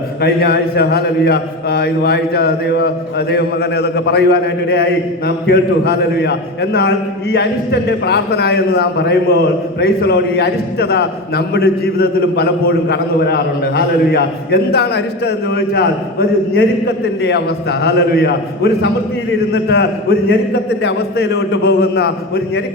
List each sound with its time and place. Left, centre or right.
0.2 s a man's voice: left